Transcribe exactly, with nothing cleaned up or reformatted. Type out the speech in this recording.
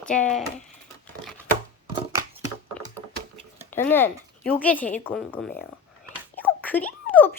이제 저는 요게 제일 궁금해요. 이거 그림도.